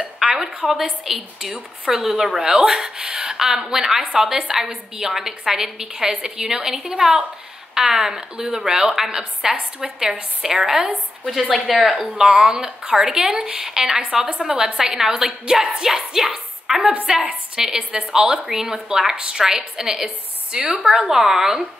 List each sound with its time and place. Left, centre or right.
0.2 s a sound: centre
1.0 s a woman's voice: centre
11.5 s speech: centre
12.2 s a woman's voice: centre
16.8 s a woman's voice: right
17.6 s a woman's voice: centre